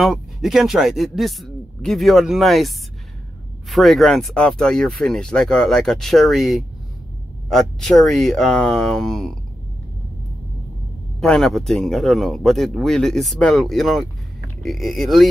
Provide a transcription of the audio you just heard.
You can try it. This give you a nice fragrance after you're finished, like a cherry pineapple thing. I don't know, but it really, it smell, you know, it.